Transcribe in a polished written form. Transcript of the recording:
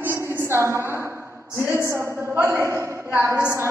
દિશામાં જે શબ્દ બને એ આપણે.